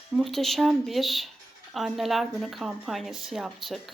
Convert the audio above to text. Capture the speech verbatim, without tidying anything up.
Muhteşem bir Anneler Günü kampanyası yaptık.